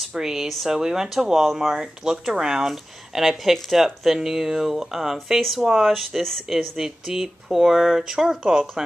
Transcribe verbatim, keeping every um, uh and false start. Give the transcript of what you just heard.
Spree, so we went to Walmart, looked around, and I picked up the new um, face wash. This is the Deep Pore Charcoal Cleanser.